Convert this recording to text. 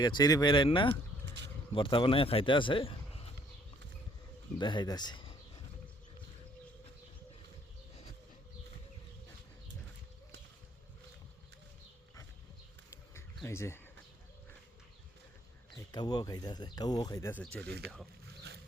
Cherry পেরাইন না ভর্তা বানায় খাইতে আছে, দেখাইতেছে। এই যে কাউও খাইতেছে, কাউও খাইতেছে চেরি, দেখো।